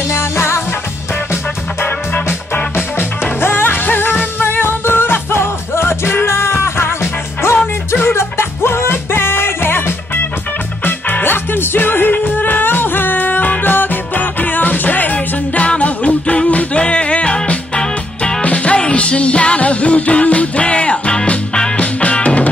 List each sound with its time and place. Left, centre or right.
0.1 s music: left
2.5 s music: left
6.3 s music: left